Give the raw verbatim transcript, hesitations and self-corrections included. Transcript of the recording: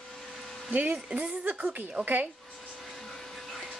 This is, this is a cookie, okay?